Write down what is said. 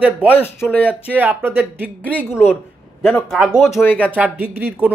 বয়স চলে যাচ্ছে, আপনাদের ডিগ্রিগুলোর যেন কাগজ হয়ে গেছে, আর ডিগ্রির কোনো